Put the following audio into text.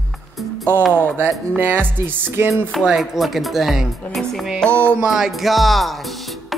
Oh, that nasty skin flake looking thing. Let me see me. Oh my gosh.